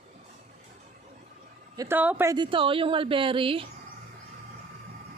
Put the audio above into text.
Ito, pwede to, yung mulberry.